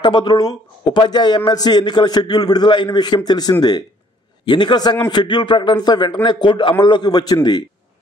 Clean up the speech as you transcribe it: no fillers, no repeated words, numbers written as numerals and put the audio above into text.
పట్టభద్రులు, ఉపాధ్యాయ MLC ఎన్నికల schedule విడుదల అయిన విషయం తెలిసిందే. ఎన్నికల సంఘం షెడ్యూల్ ప్రకటనతో వెంటనే కోడ్ అమల్లోకి వచ్చింది.